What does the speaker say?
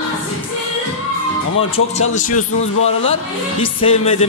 Aman çok çalışıyorsunuz bu aralar. Hiç sevmedim.